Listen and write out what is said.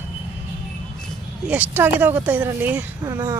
ಎಷ್ಟಾಗಿದಾವೆ ಗೊತ್ತಾ ಇದರಲ್ಲಿ? ನಾನು.